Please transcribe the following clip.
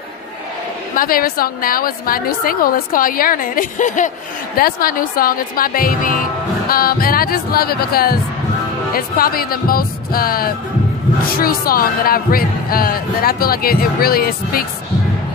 My favorite song now is my new single. It's called Yearning. That's my new song. It's my baby. And I just love it because it's probably the most true song that I've written, that I feel like it really speaks.